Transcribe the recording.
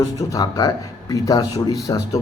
থাকায় পিতার শরীর স্বাস্থ্য।